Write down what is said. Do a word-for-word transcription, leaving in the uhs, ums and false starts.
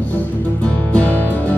(no speech)